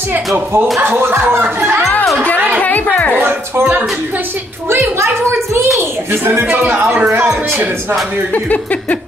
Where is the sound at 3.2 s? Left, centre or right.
Right.